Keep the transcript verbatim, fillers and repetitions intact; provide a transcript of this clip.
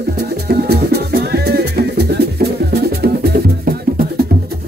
(no speech)